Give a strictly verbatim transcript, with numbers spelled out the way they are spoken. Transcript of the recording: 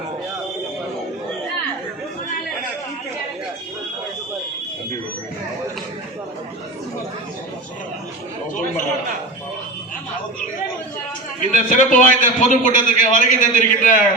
இந்த சிறப்பு வாய்ந்த பொதுக்கூட்டத்திற்கு வருகை தந்திருக்கின்ற.